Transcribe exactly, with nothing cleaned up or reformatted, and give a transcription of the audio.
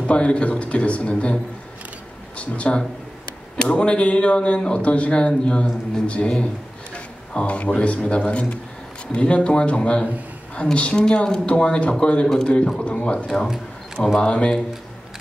Goodbye를 계속 듣게 됐었는데 진짜 여러분에게 일 년은 어떤 시간이었는지 어, 모르겠습니다만은 일 년 동안 정말 한 십 년 동안에 겪어야 될 것들을 겪었던 것 같아요. 어, 마음에.